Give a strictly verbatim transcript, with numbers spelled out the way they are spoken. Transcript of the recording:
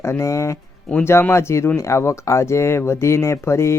અને ઊંઝામાં જીરુની આવક આજે વધીને ફરી.